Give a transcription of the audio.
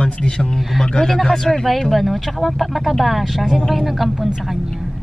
Months din siyang gumagala. Buti nakasurvive, ano? Tsaka mataba siya. Sino kaya nag-ampon sa kanya?